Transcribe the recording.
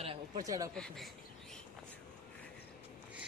ऊपर चढ़ा, ऊपर चढ़ा।